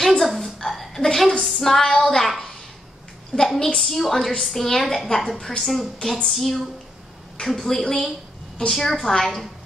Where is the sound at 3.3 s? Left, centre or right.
Left.